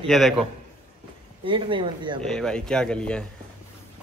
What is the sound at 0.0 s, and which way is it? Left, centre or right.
Speech, centre.